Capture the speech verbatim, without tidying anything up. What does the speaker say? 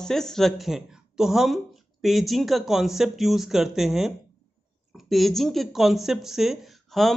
रखें। तो हम पेजिंग का कॉन्सेप्ट यूज़ करते हैं। पेजिंग के कॉन्सेप्ट से हम।